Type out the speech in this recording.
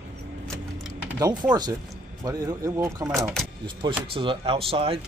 Don't force it, but it will come out. Just push it to the outside.